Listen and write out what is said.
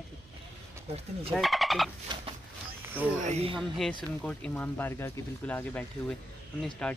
तो अभी हम हैं सुरनकोट इमाम बारगाह के बिल्कुल आगे बैठे हुए। हमने स्टार्ट।